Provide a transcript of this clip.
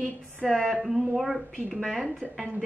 It's more pigment and